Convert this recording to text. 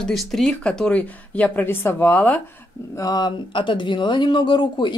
Штрих, который я прорисовала, отодвинула немного руку.